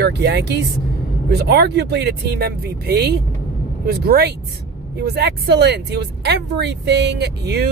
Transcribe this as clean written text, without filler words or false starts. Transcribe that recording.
York Yankees. He was arguably the team MVP. He was great. He was excellent. He was everything you